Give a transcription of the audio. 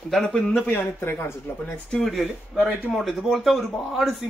ഇതാണ് ഇപ്പൊ ഇന്നിപ്പോ ഞാൻ ഇത്രേ കാണിച്ചിട്ടുള്ളത്. അപ്പൊ നെക്സ്റ്റ് വീഡിയോയിൽ വെറൈറ്റി മോഡൽ ഇതുപോലത്തെ ഒരുപാട്.